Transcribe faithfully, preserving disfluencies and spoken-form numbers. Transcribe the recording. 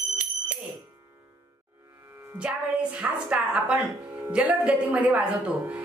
एक. ज्या वेळेस हाच टाळ आपण जलद गतीमध्ये वाजवतो.